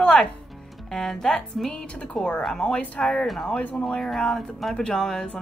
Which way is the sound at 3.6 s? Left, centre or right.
Left.